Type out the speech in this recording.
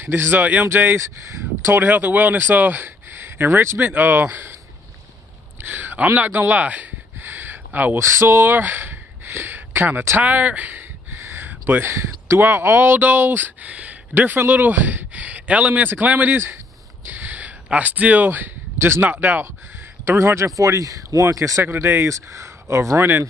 This is MJ's Total Health and Wellness Enrichment. I'm not gonna lie, I was sore, kind of tired, but throughout all those different little elements and calamities, I still just knocked out 341 consecutive days of running.